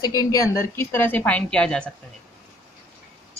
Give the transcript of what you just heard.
Second के अंदर किस तरह से फाइंड किया जा सकता है।